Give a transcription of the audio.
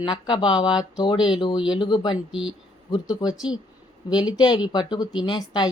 నక్కబావ, తోడేలు, ఎలుగుబంటి గుర్తుకు వచ్చి వెళితే అవి పట్టుకు తినేస్తాయి.